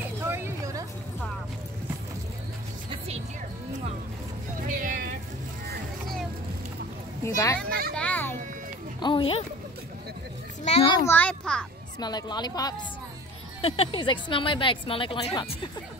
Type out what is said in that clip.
How are you, Yoda? Same here. Here. You back? Smell my bag. Oh, yeah. Smell like lollipop. Smell like lollipops? He's like, smell my bag, smell like lollipops.